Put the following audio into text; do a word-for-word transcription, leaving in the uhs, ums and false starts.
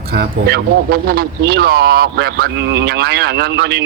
ครับผม แต่ก็ผมไม่ได้ซื้อหรอกแบบมันยังไงล่ะเงินก็